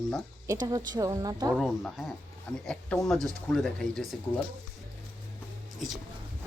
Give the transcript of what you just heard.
এটা হচ্ছে ওড়নাটা, বড় ওড়না। হ্যাঁ, আমি একটা ওড়না জাস্ট খুলে দেখাই এই ড্রেসেরগুলোর। এই যে।